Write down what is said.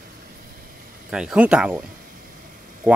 Cay không tả nổi.